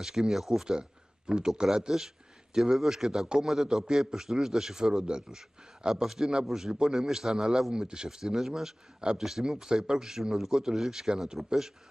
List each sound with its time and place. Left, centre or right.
0.0 s a man's voice: centre
0.7 s a sound: right
1.6 s a man's voice: centre
9.0 s a man's voice: right; by 11.7 s centre